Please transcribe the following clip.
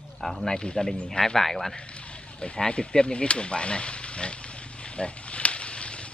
Hôm nay thì gia đình mình hái vải các bạn. Mình hái trực tiếp những cái chùm vải này. Đấy. Đây.